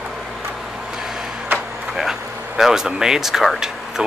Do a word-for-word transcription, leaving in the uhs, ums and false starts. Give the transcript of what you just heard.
Yeah, that was the maid's cart. The